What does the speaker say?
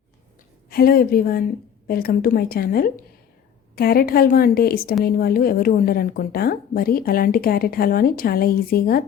Hello everyone, welcome to my channel. Carrot halwa అంటే ఇష్టం లేని వాళ్ళు ఎవరు ఉండరు అనుకుంటా. మరి అలాంటి క్యారెట్ హల్వాని చాలా ఈజీగా